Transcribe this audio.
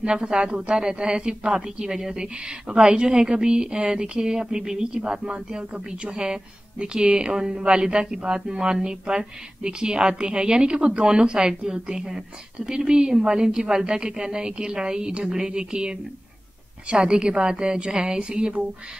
फसाद होता रहता है सिर्फ भाभी की वजह से। भाई जो है कभी देखिए अपनी बीवी की बात मानते हैं और कभी जो है देखिए उन वालिदा की बात मानने पर देखिए आते हैं, यानी कि वो दोनों साइड के होते हैं। तो फिर भी वाले की वालिदा का कहना है कि लड़ाई झगड़े देखिए शादी के बाद जो है, इसलिए वो।